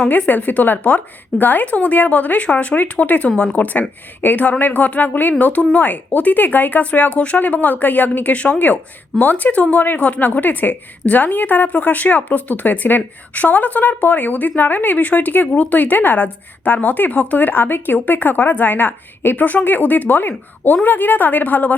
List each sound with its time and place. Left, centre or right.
0.3 s speech: left